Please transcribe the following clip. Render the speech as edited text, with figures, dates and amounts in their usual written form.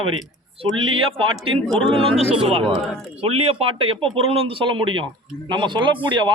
வரி. சொல்லிய பாட்டின் பொருளுணர்ந்து சொல்லுவார். சொல்லிய பாட்டை எப்போ பொருளுணர்ந்து சொல்ல முடியும்? நம்ம சொல்லக்கூடிய.